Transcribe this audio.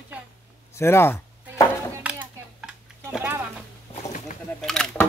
¿Será? Se llenaron de hormigas que son bravas. No tenés veneno.